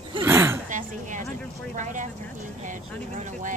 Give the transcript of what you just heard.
Sassy had, right after he had run away.